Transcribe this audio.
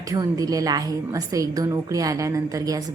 ठेवून दिलेला आहे. मस्त एक दोन उकळी आल्यानंतर गॅस.